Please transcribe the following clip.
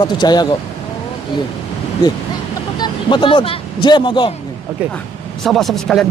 Ratu Jaya kok. Nggih. Nggih. Matur nuwun. Nggih, monggo. Oke. Sahabat-sahabat sekalian.